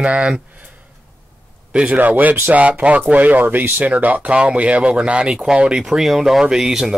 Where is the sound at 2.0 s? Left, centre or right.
Right.